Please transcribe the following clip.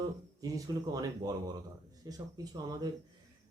জিনিসগুলোকে অনেক বড় বড় ধরে, সেসব কিছু আমাদের।